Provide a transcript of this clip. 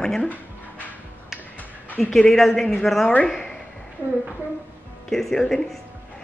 Mañana. Y quiere ir al Denny's, ¿verdad, Ori? ¿Quieres ir al Denny's?